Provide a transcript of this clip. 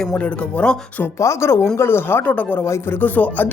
Amount எடுக்க போகிறோம். So பார்க்குற உங்களுக்கு ஹார்ட் அட்டாக் வர வாய்ப்பு இருக்குது. ஸோ அது.